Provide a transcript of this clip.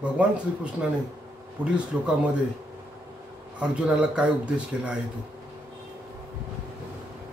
भगवान श्रीकृष्णाने पुढील श्लोकामध्ये अर्जुनाला काय उपदेश केला आहे तो.